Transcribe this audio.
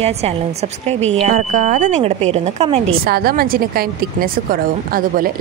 Channel subscribe ചെയ്യുക, മറക്കാതെ നിങ്ങളുടെ പേരൊന്ന് കമൻറ്റ് ചെയ്യുക. സാധാ മഞ്ചിനേക്കായും തിക്നെസ് കുറവും അതുപോലെ.